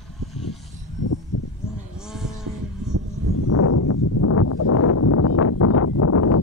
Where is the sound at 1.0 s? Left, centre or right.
Left.